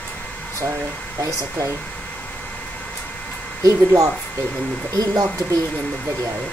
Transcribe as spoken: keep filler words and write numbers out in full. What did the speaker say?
So basically, he would love being in the, he loved being in the video.